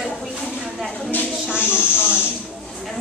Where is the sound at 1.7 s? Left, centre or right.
Right.